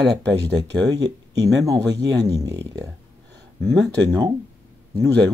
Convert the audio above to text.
À la page d'accueil et même envoyer un email. Maintenant, nous allons